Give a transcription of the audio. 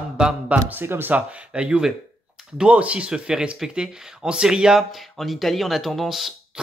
Bam, bam. C'est comme ça. La Juve doit aussi se faire respecter. En Serie A, en Italie, on a tendance